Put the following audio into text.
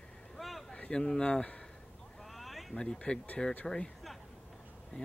In Mighty Pig territory.